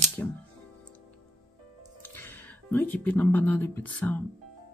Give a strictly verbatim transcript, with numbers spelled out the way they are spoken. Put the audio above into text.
Ну и теперь нам понадобится.